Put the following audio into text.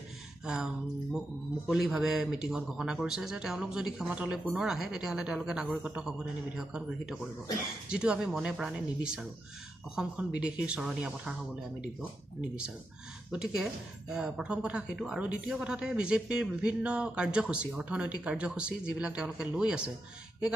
মুকলিভাৱে মিটিঙত ঘোষণা কৰিছে যে তেওঁলোক যদি ক্ষমতালৈ পুনৰ আহে, তেতিয়াহ'লে তেওঁলোকে নাগৰিকত্ব সংশোধনী বিধেয়কখন গৃহীত কৰিব, যিটো আমি মনে প্ৰাণে নিবিচাৰোঁ। অসমখন বিদেশীৰ চৰণীয়া পথাৰ হ'বলৈ আমি দিব নিবিচাৰোঁ। গতিকে প্ৰথম কথা সেইটো। আৰু দ্বিতীয় কথাতে বিজেপিৰ বিভিন্ন কাৰ্যসূচী, অৰ্থনৈতিক কাৰ্যসূচী যিবিলাক তেওঁলোকে লৈ আছে, সেই।